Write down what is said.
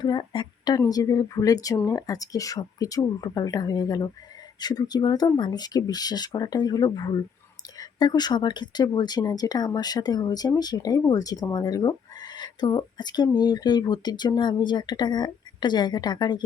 একটা নিজেদের ভুলের জন্য আজকে সব কিছু উল্টোপাল্টা হয়ে গেল। শুধু কী বলতো, মানুষকে বিশ্বাস করাটাই হলো ভুল। দেখো, সবার ক্ষেত্রে বলছি না, যেটা আমার সাথে হয়েছে আমি সেটাই বলছি তোমাদের গো। তো আজকে মেয়ের এই ভর্তির জন্য আমি যে একটা জায়গায় টাকা রেখে।